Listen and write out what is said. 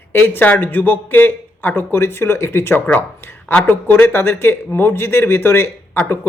এই চার যুবককে আটক করেছিল একটি চক্র। আটক করে তাদেরকে মসজিদের ভেতরে আটক।